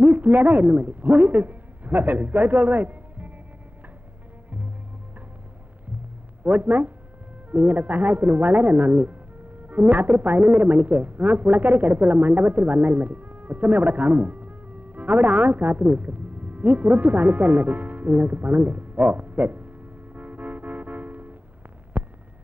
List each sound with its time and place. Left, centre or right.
0.0 s a woman's voice: right
6.4 s a woman's voice: right
20.2 s music: right
21.9 s a sound: right